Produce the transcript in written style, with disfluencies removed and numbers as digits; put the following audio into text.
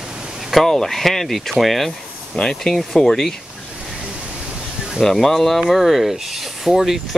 It's called a Handytwin, 1940. The model number is 43.